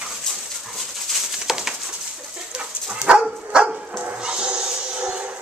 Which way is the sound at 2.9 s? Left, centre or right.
Right.